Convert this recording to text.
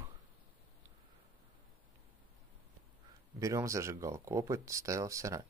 Берем зажигалку. Опыт ставился ранее.